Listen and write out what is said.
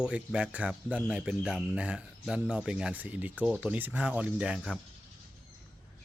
X Black ครับ ด้านในเป็นดำนะฮะ ด้านนอกเป็นงานสี indigo ตัวนี้ 15 ออนริมแดงครับ